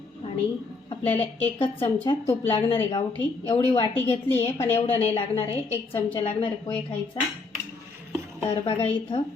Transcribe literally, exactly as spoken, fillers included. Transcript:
आणि आपल्याला एकच चमचा तूप लागणार आहे गावठी. एवढी वाटी घेतली आहे पण एवढं नाही लागणार आहे, एक चमचा लागणार आहे पोहे खायचा. तर बघा इथं.